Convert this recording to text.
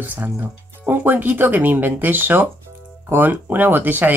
Usando un cuenquito que me inventé yo con una botella de